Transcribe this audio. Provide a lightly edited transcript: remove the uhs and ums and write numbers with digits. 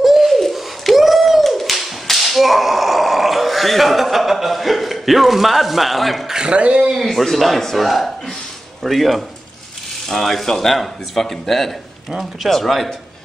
Jesus. You're a madman. I'm crazy. Where's the dinosaur? Where'd he go? I fell down. He's fucking dead. Oh, good job. That's right.